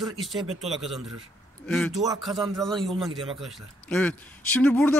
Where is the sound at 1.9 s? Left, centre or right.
Centre.